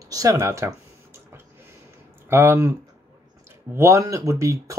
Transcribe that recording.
7 out of 10. 1 would be